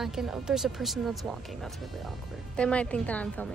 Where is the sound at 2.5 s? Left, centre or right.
Centre.